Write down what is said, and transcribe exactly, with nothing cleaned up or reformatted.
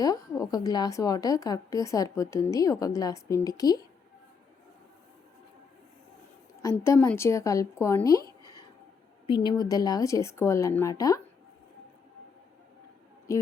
ఒక glass water కరెక్ట్గా సరిపోతుంది ఒక గ్లాస్ పిండికి. అంతా మంచిగా కలుపుకొని పిండి ముద్దలాగా చేసుకోవాలన్నమాట. ఈ.